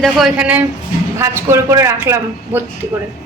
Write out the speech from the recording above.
দেখো এখানে ভাঁজ করে করে রাখলাম ভর্তি করে।